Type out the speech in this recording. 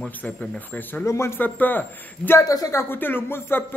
Monde fait peur, mes frères et sœurs. Le monde fait peur. Dis à ta soeur qu'à côté, le monde fait peur.